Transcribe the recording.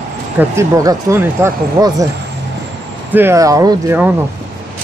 Kad ti bogatuni tako voze, te Audi, ono.